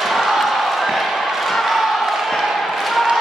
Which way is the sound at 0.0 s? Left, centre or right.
Centre.